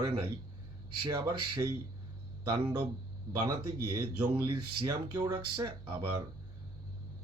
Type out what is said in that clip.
নাই, সে আবার সেই তাণ্ডব বানাতে গিয়ে জঙ্গলির সিয়ামকেও রাখছে, আবার।